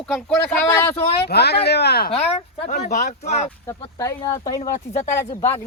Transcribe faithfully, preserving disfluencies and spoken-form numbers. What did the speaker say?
કંકોડા ખાવા આવ્યા છો ઓય? ભાગ લેવા. હા? સરપંચ અને ભાગ તો સરપંચ ત્રણ ત્રણ વર્ષથી જતા રહ્યા છે, ભાગ.